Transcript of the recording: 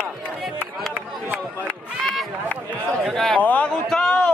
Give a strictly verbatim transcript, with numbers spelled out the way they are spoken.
¿Os ha gustado?